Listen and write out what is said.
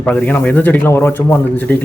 பார்க்குறீங்க. நம்ம எந்த செடிக்கெலாம் உரம் வச்சோமோ அந்த செடிக்கு.